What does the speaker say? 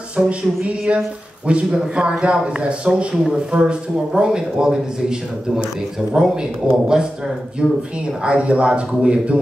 Social media, what you're going to find out is that social refers to a Roman organization of doing things, a Roman or Western European ideological way of doing.